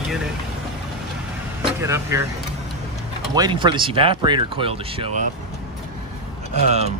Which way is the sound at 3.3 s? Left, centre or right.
Centre.